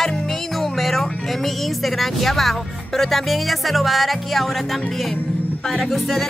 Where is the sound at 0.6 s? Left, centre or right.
Centre.